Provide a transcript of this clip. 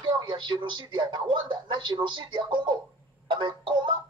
Ya génocide ya Rwanda na génocide ya Congo. Mais comment?